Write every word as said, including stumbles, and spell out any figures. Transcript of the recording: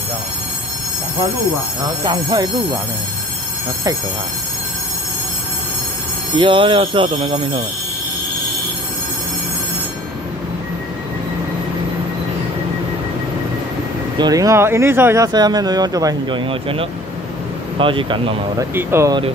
知道吗？赶快录吧！然后赶快录啊！那那太可怕了。一二六四号准备光明特门。九零号，引力搜一下，车下面的用九百九零号全了，超级感动了，我的一二六。